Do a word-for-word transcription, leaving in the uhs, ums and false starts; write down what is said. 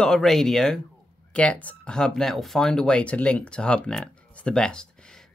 Got a radio, get a HubNet or find a way to link to HubNet. It's the best.